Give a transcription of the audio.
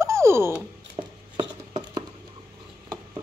Cool.